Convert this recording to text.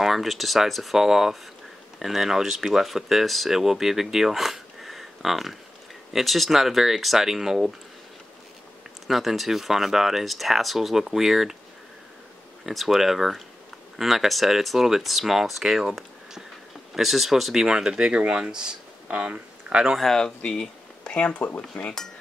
Arm just decides to fall off, and then I'll just be left with this. It will be a big deal. It's just not a very exciting mold. Nothing too fun about it. His tassels look weird. It's whatever. And like I said, it's a little bit small scaled. This is supposed to be one of the bigger ones. I don't have the pamphlet with me.